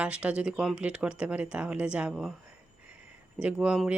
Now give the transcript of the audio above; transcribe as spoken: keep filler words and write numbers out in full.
কাজটা যদি কমপ্লিট করতে পারি তাহলে যাব। যে গোয়ামুড়ি।